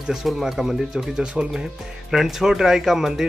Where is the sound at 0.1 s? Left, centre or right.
Centre.